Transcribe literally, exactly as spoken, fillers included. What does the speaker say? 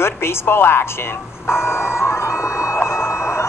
Good baseball action.